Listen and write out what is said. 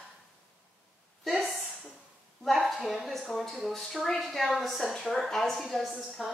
This left hand is going to go straight down the center as he does this punch.